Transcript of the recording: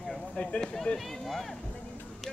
Hey, finish your pitch.